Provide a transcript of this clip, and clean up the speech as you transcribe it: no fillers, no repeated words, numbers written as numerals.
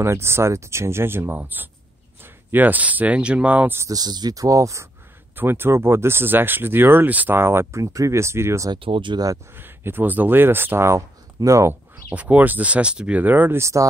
When I decided to change engine mounts. Yes, the engine mounts, this is V12 twin turbo. This is actually the early style. In previous videos I told you that it was the latest style. No, of course this has to be the early style.